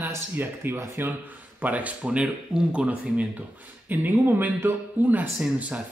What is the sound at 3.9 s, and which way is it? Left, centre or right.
Speech, right.